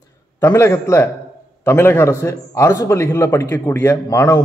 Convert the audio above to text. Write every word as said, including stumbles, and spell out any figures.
தமிழகத்தில் தமிழக அரசு அரசு பள்ளிகளில் படிக்கக்கூடிய மாணவ.